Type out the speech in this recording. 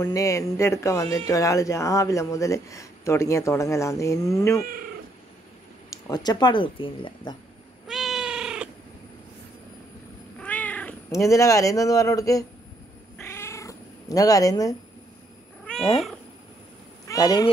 മുന്നേ എന്റെ അടുക്ക വന്നിട്ട് ഒരാൾ രാവിലെ മുതൽ തുടങ്ങലാന്ന്. എന്നും ഒച്ചപ്പാട് നിർത്തിയില്ല. ഇതാ ഇനി എന്തിനാ കരയുന്നെന്ന് പറഞ്ഞു കൊടുക്ക്. എന്നാ കരയുന്നത്? കരയുന്ന.